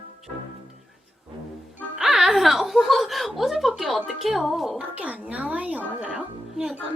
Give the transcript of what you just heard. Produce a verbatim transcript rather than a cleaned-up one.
아! 옷을 벗기면 어떡해요? 여기 안 나와요. 맞아요? 네.